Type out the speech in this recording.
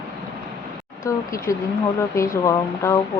তো কিছুদিন হলো বেশ গরমটাও।